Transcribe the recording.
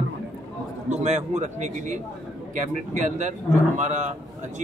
तो मैं हूँ रखने के लिए। कैबिनेट के अंदर जो हमारा।